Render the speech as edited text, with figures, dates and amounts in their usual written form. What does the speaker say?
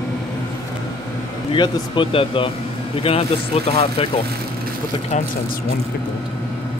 You got to split that though. You're gonna have to split the hot pickle. But the contents, one pickle.